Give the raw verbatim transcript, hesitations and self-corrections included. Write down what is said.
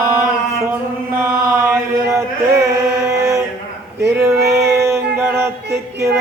சொன்னாயிரத்து திருவேங்கடத்துக்கு.